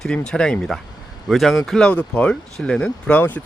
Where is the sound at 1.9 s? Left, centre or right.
Centre.